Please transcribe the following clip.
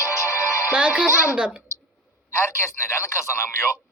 Ben kazandım. Herkes neden kazanamıyor?